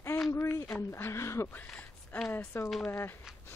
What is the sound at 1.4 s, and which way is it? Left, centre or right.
Speech, left.